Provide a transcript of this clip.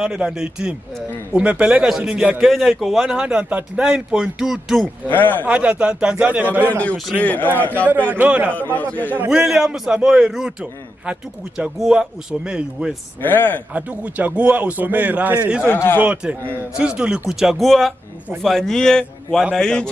118. Umepeleka shilingi ya Kenya iko 139.22. Hata Tanzania iko karibu kutushinda. Unaona? William Samoei Ruto, hatukukuchagua usomee US. Hatukukuchagua usomee Russia, hizo nchi zote. Sisi tulikuchagua ufanyie wananchi.